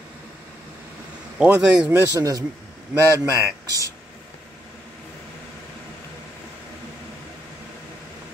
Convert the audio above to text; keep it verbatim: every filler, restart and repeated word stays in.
Only thing that's missing is Mad Max.